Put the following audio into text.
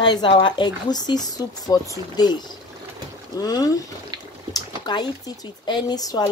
That is our egusi soup for today. You can eat it with any swallow.